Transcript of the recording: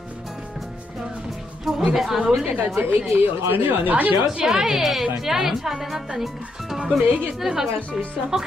저거 안 밑에까지 애기 어찌 아니요, 아니요. 아니, 지하철에 지하에 차 대놨다니까. 그럼 애기 들어갈 수 있어?